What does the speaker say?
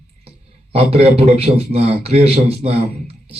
Atreya ಪ್ರೊಡಕ್ಷನ್ಸ್ನ ಕ್ರಿಯೇಷನ್ಸ್ನ.